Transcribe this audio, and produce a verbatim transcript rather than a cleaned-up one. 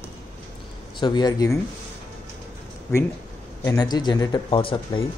So we are giving wind energy generator power supply.